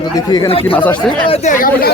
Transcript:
দেখি এখানে কি মাছ আসছে।